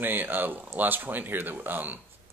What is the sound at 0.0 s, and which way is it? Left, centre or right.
Speech, right.